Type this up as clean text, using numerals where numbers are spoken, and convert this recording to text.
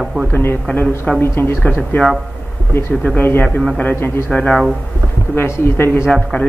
आपको, तो कलर उसका भी चेंजेस कर सकते हो आप। देख सकते हो गाइस यहाँ पे मैं कलर चेंजेस कर रहा हूँ। तो गाइस इस तरीके से आप कलर।